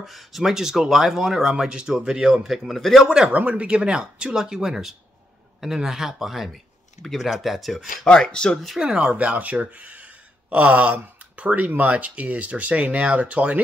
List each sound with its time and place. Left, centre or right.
0.0 s speech: centre
3.3 s speech: right; by 8.1 s centre
8.1 s speech: centre
8.8 s speech: centre